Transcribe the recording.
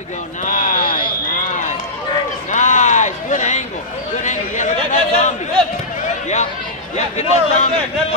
We go. Nice, nice, nice. Good angle. Good angle. Yeah, look at that zombie. Yeah, yeah, get that zombie.